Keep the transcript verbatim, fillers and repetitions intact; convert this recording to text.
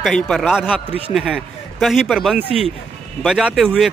कहीं पर राधा कृष्ण हैं, कहीं पर बंसी बजाते हुए।